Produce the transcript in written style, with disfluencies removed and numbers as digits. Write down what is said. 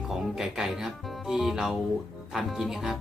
ของไก่ๆนะครับ ที่เราทำกินกันครับ